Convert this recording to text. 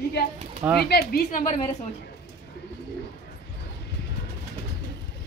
ठीक है। हाँ। बीच में 20 नंबर मेरे सोच।